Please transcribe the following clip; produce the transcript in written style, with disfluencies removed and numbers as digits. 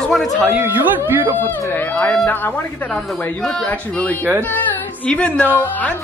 Just want to tell you, you look beautiful today. I am not, I want to get that out of the way. You look actually really good. Even though I'm